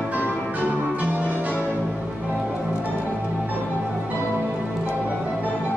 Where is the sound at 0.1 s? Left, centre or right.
Right.